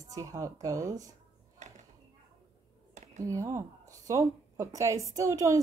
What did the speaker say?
See how it goes. Yeah, so hope you guys still join.